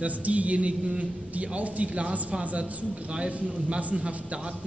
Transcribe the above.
Dass diejenigen, die auf die Glasfaser zugreifen und massenhaft Daten